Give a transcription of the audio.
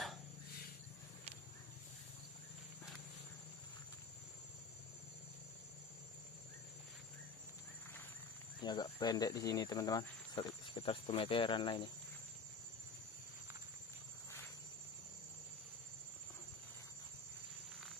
Ini agak pendek di sini teman-teman, sekitar 1 meteran lah ini.